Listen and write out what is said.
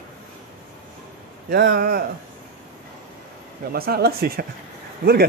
Ya nggak masalah sih. Bener gak?